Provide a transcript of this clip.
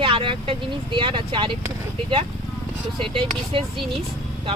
আরও একটা জিনিস দেওয়ার আছে, আর একটু ফুটে যাক, তো সেটাই বিশেষ জিনিস। তো।